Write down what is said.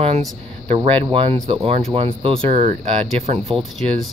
Ones, the red ones, the orange ones, those are different voltages.